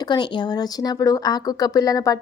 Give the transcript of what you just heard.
ఎవరు వచ్చినప్పుడు ఆ కుక్క పిల్లను.